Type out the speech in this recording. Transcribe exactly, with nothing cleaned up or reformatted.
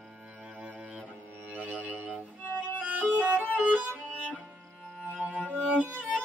(no speech)